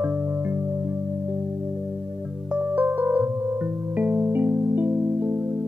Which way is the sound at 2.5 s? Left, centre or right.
Right.